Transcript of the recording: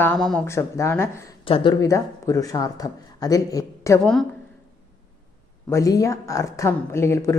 കാമമോക്ഷം. ഇതാണ് ചതുർവിധ പുരുഷാർത്ഥം. അതിൽ ഏറ്റവും വലിയ അർത്ഥം അല്ലെങ്കിൽ.